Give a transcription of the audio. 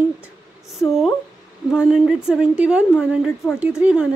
So 171, 143,